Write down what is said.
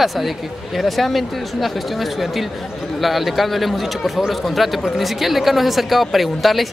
De que desgraciadamente es una gestión estudiantil, al decano le hemos dicho por favor los contrate, porque ni siquiera el decano se ha acercado a preguntarles.